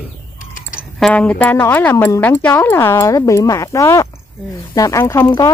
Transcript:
À, người ta nói là mình bán chó là nó bị mạt đó. Làm ăn không có.